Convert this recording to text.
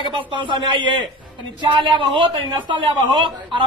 के पास 500 में आइए, तनी चाय ले हो, तनी नाश्ता ले हो। और।